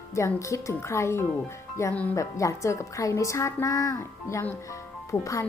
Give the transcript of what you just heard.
ยังคิดถึงใครอยู่ ยังแบบอยากเจอกับใครในชาติหน้า ยังผูกพัน